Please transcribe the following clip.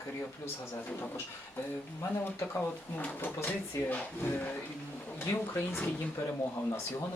Ріа Плюс газету також. У мене от така от, ну, пропозиція. Є український дім «Перемога» у нас. Його